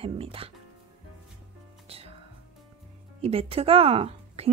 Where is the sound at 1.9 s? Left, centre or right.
Right.